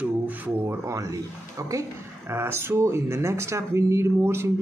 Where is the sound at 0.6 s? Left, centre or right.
Right.